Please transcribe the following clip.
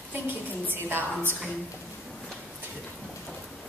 I think you can see that on screen.